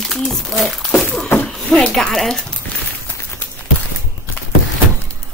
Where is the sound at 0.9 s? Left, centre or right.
Centre.